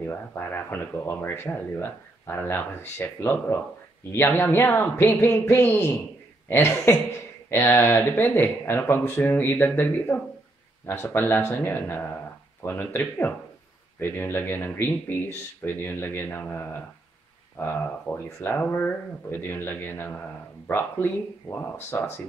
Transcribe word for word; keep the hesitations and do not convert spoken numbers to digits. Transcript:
Di ba? Para ako nagko-commercial, di ba? Para lang ako si Chef Logro. Yum, yum, yum! Ping, ping, ping! And, uh, depende. Ano pang gusto nyo idagdag dito? Nasa panlasa nyo na kung anong trip nyo. Pwede yung lagyan ng green peas, pwede yung lagyan ng uh, uh, cauliflower, pwede yung lagyan ng uh, broccoli. Wow, saucy.